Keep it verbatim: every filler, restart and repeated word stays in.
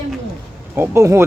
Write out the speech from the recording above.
ผมบ่ฮู้。